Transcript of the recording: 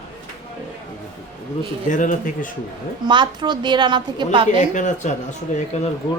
এগুলো হচ্ছে 1.5 আনা থেকে শুরু, হ্যাঁ? মাত্র 1.5 আনা থেকে পাবেন। অনেকে 1 আনা চান, আসলে 1 আনার গোল্ড।